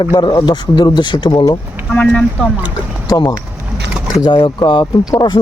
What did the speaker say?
একবার দর্শকদের উদ্দেশ্যে একটু বলো। আমার নাম তমা। তমা। তো যাই হোক, তুমি পড়াশোনা।